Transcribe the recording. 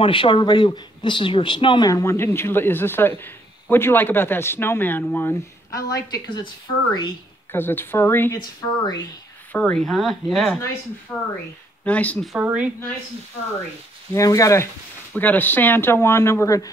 Want to show everybody this is your snowman one, didn't you? Is this a, what'd you like about that snowman one? I liked it because it's furry. Because it's furry? It's furry. Furry, huh? Yeah. It's nice and furry. Nice and furry. Nice and furry. Yeah, we got a Santa one, and we're going.